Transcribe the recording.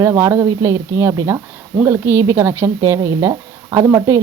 வாடகை வீட்டில் இருக்கீங்க அப்படின்னா உங்களுக்கு இபி கனெக்ஷன் தேவையில்லை. அது மட்டும்.